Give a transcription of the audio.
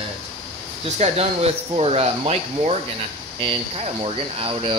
Just got done with for Mike Morgan and Kyle Morgan out